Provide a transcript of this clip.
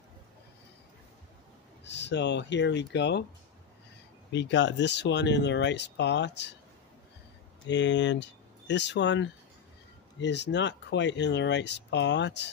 So here we go. We got this one in the right spot, and this one is not quite in the right spot.